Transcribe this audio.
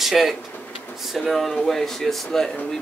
Check. Send her on her way. She a slut and we.